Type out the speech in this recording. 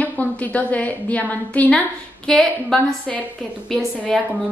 Puntitos de diamantina que van a hacer que tu piel se vea como